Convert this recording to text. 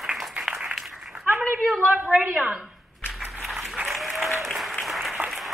How many of you love Radion?